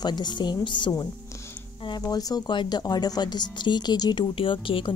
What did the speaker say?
For the same soon. And I've also got the order for this 3 kg 2-tier cake.